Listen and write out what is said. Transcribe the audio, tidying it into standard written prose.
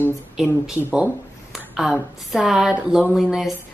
In people. Sad, loneliness.